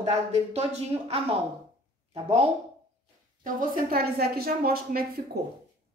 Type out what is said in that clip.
Bordado dele todinho à mão, tá bom? Então, vou centralizar aqui e já mostro como é que ficou.